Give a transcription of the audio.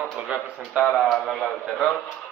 Os voy a presentar al Aula del Terror.